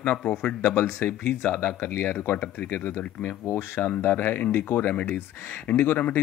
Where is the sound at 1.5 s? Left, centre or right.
Left.